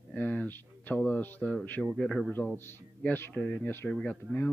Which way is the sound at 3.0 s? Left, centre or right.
Left.